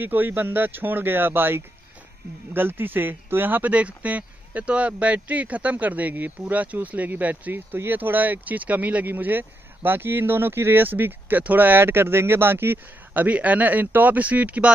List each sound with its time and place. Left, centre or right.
0.0 s speech: right